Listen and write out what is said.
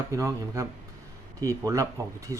พี่น้องเห็นไหมครับ ที่ผลลัพธ์ออกอยู่ที่